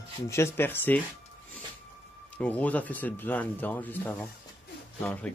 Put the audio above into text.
Une chaise percée. Rose a fait ses besoins dedans juste avant. Non, je rigole.